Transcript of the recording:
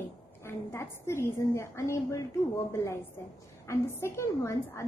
And that's the reason they are unable to verbalize them. And the second ones are